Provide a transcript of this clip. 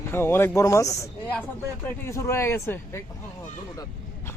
হ্যাঁ, অনেক বড় মাছ। এই আসাদ ভাই, আপনার একটা কিছু রয়ে গেছে।